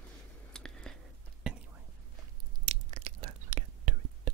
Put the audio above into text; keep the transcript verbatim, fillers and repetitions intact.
Anyway, let's get to it.